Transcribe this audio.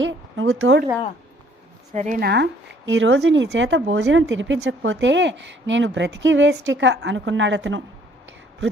నువ్వు తోడురా, సరేనా? ఈరోజు నీ చేత భోజనం తినిపించకపోతే నేను బ్రతికి వేస్టిక అనుకున్నాడతను.